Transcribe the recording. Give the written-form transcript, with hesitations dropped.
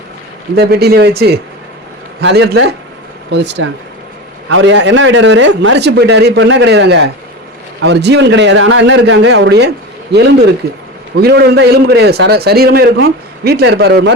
இந்த பெட்டியிலே வச்சு அதே இடத்துல புதைச்சிட்டாங்க. அவர் என்ன ஆயிட்டார்? அவர் மரிச்சு போயிட்டாரு. இப்போ என்ன கிடையாதுங்க, அவர் ஜீவன் கிடையாது. ஆனால் என்ன இருக்காங்க? அவருடைய எலும்பு இருக்கு. உயிரோடு இருந்தால் எலும்பு கிடையாது, சரீரமே இருக்கும். வீட்டில் இருப்பார். ஒரு.